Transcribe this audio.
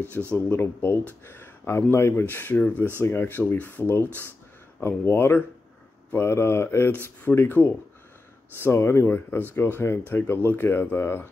It's just a little boat. I'm not even sure if this thing actually floats on water, but it's pretty cool. So anyway, let's go ahead and take a look at